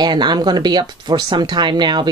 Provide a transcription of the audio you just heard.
And I'm going to be up for some time now.